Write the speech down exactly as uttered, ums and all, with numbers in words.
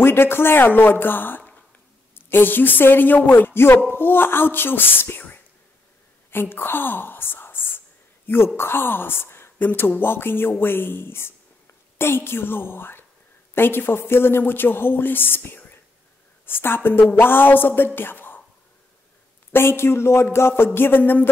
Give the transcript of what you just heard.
We declare, Lord God, as you said in your word, you'll pour out your spirit and cause us. You'll cause them to walk in your ways. Thank you, Lord. Thank you for filling them with your Holy Spirit, stopping the wiles of the devil. Thank you, Lord God, for giving them the